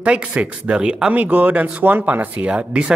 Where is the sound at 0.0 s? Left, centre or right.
Right.